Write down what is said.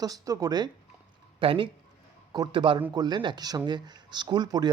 করে প্যানিক করতে বারণ করলেন। একই সঙ্গে স্কুল পড়ুয়া।